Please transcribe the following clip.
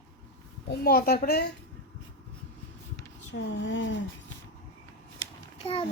উম, তারপরে হ্যাঁ।